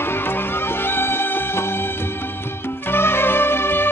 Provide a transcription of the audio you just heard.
(no speech)